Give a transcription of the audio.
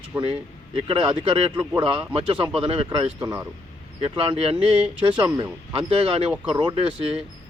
ఇక్కడే అధిక రేట్లకు కూడా మత్స్య సంపదని విక్రయిస్తున్నారు. ఇట్లాంటివన్నీ చేశాం మేము. అంతేగాని ఒక్క రోడ్డు వేసి.